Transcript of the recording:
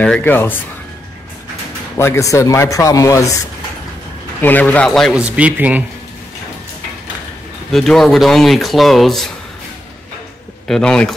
There it goes. Like I said, my problem was whenever that light was beeping, the door would only close. It would only